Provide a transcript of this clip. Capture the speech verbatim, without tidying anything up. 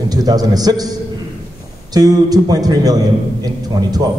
In two thousand six to two point three million in twenty twelve.